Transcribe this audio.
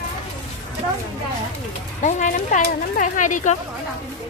Đây hai nắm tay, nắm tay hai đi con.